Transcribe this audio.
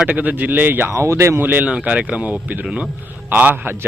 ಕರ್ನಾಟಕದ ಜಿಲ್ಲೆ ಯಾವುದೇ ಮೂಲೆಯಲ್ಲಿ ನಾನು ಕಾರ್ಯಕ್ರಮ ಒಪ್ಪಿದ್ರು ಆ.